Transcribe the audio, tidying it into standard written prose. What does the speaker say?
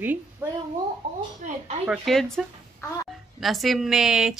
But it won't open. For kids. Nasim ने।